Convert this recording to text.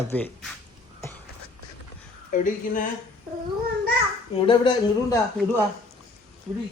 എവിടെ ഇരിക്കുന്നേ? ഇവിടെ ഇവിടെ ഇങ്ങോട്ടുണ്ടാ, ഇങ്ങോട്ട് വാ, ഇവിടെ.